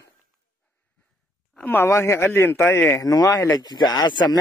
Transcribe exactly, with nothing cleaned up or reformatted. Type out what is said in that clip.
Ama wang he alin tai nunga he le ga sam.